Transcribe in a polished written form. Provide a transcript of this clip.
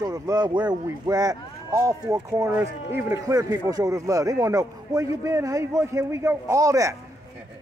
Showed us love where we were at, all four corners, even the clear people showed us love. They want to know, where you been, how you going, can we go? All that.